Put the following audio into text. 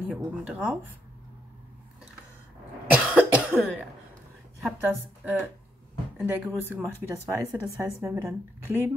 Hier oben drauf. Ich habe das in der Größe gemacht wie das Weiße. Das heißt, wenn wir dann kleben,